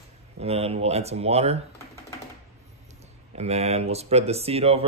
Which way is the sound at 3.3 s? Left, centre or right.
Centre.